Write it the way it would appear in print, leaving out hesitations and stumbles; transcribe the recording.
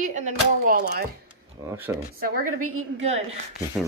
And then more walleye. Awesome. So we're gonna be eating good.